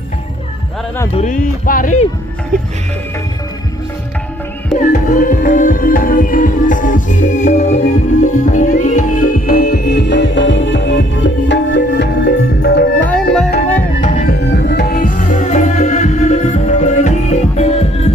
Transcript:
Arek nanduri pari. Main, main, main.